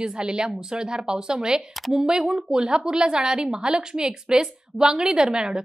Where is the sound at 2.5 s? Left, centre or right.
Right.